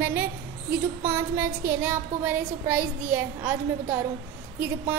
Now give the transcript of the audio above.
मैंने ये जो 5 मैच खेले हैं, आपको मैंने सरप्राइज़ दिया है, आज मैं बता रहा हूँ। ये जो 5